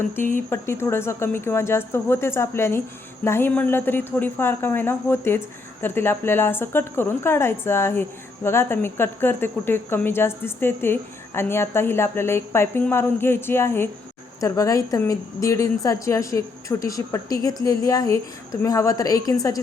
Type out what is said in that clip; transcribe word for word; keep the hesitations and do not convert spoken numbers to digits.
कोणतीही पट्टी थोडंसं कमी किंवा जास्त होतेच आपल्यानी, नाही म्हणलं तरी थोडीफार का होईना होतेच. तर तिला आपल्याला असं कट करून काढायचं आहे. बघा आता मी कट करते, कुठे कमी जास्त दिसते ते. आणि आता हिला आपल्याला एक पायपिंग मारून घ्यायची आहे. तर बघा इथं मी दीड इंचाची अशी एक छोटीशी पट्टी घेतलेली आहे. तुम्ही हवा तर एक इंचाची.